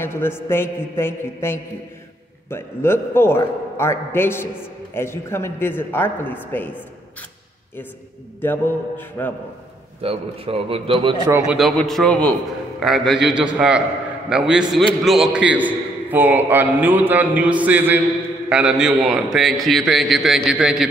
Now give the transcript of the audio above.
Angeles, thank you, thank you, thank you. But look for Artdacious as you come and visit Artfully Space. It's double trouble. Double trouble, double trouble, double trouble. And that you just heard. Now we blow a kiss for a new season and a new one. Thank you, thank you, thank you, thank you.